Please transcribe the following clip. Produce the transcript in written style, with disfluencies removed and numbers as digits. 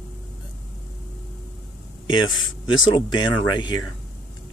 If this little banner right here